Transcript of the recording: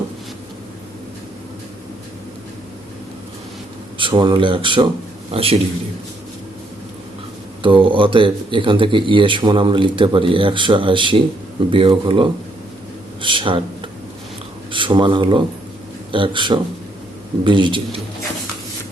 সমান হলো 180 ডিগ্রি। তো অতএব এখান থেকে ই এর সমান আমরা লিখতে পারি 180 বিয়োগ হলো 60 সমান হলো 120 ডিগ্রি।